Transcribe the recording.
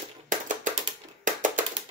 (no speech)